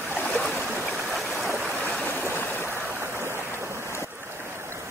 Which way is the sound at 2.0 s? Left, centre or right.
Left.